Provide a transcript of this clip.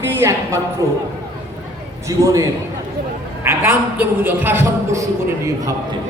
একমাত্র জীবনের একান্ত এবং যথাসর্বস্ব করে নিয়ে ভাবতেন।